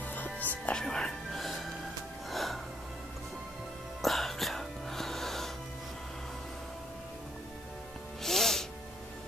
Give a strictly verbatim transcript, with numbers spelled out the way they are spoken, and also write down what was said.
It's everywhere. Oh, God.